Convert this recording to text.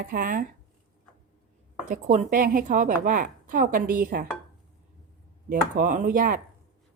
นะคะ จะคนแป้งให้เขาแบบว่าเข้ากันดีค่ะ เดี๋ยวขออนุญาต